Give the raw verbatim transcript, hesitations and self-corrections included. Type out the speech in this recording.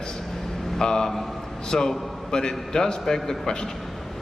Um, so, but it does beg the question.